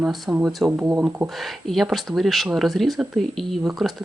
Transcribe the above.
На саму цю оболонку. І я просто вирішила розрізати і використати.